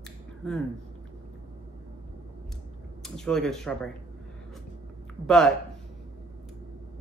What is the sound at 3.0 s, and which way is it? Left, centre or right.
Speech, centre.